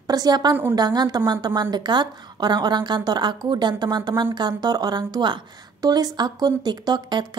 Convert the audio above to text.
Persiapan undangan teman-teman dekat, orang-orang kantor aku, dan teman-teman kantor orang tua. Tulis akun TikTok.